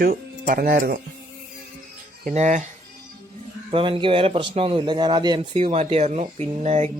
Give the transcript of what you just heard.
പറഞ്ഞായിരുന്നു. പിന്നെ ഇപ്പം എനിക്ക് വേറെ പ്രശ്നമൊന്നുമില്ല. ഞാൻ ആദ്യം MCU മാറ്റിയായിരുന്നു. പിന്നെ.